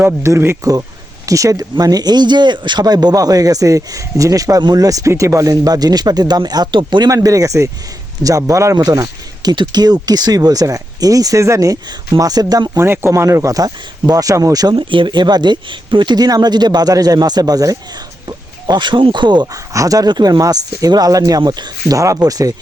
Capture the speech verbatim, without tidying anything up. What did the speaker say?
দুর্ভিক্ষ কিসের, মানে এই যে সবাই বোবা হয়ে গেছে, জিনিস মূল্যস্ফীতি বলেন বা জিনিসপাতির দাম এত পরিমাণ বেড়ে গেছে যা বলার মতো না, কিন্তু কেউ কিছুই বলছে না। এই সিজনে মাছের দাম অনেক কমানোর কথা, বর্ষা মৌসুম এবাদে প্রতিদিন আমরা যদি বাজারে যাই, মাছের বাজারে অসংখ্য হাজার রকমের মাছ, এগুলো আল্লাহর নিয়ামত ধরা পড়ছে।